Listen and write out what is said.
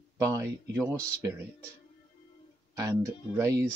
By your Spirit and raise